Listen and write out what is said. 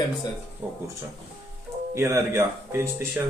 O kurczę. I energia 5000.